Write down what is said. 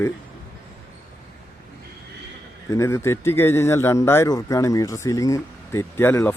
പിന്നെ ഇത് തെറ്റിക്കഴിഞ്ഞ് കഴിഞ്ഞാൽ 2000 ഉറുപ്പ്യാണ് മീറ്റർ സീലിംഗ് തെറ്റിയാലുള്ള.